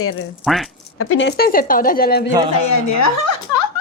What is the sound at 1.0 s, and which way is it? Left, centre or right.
Speech, left.